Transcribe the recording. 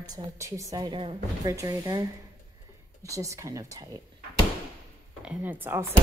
It's a two-sider refrigerator. It's just kind of tight. And it's also